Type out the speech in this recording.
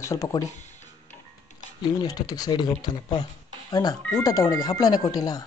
ಸ್ವಲ್ಪ ಕೊಡಿ. ಇವನು ಎಷ್ಟೊತ್ತಿಗೆ ಸೈಡಿಗೆ ಹೋಗ್ತಾನಪ್ಪ? ಅಣ್ಣ, ಊಟ ತಗೊಂಡಿದ್ದೆ, ಹಪ್ಪಳನೇ ಕೊಟ್ಟಿಲ್ಲ.